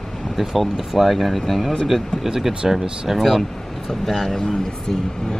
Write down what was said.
They folded the flag and everything. It was a good service. Everyone. I felt bad. I wanted to see.